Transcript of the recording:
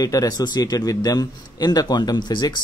Associated with them in the quantum physics.